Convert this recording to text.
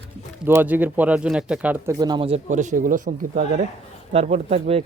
দোয়া জিকির পড়ার জন্য একটা কার্ড থাকবে নামাজের পরে, সেগুলো সংক্ষিপ্ত আকারে। তারপরে থাকবে।